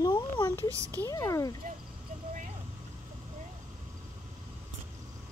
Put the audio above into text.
No, I'm too scared. Jump, jump, jump around. Jump around.